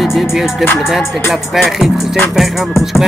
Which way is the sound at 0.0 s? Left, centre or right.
Centre.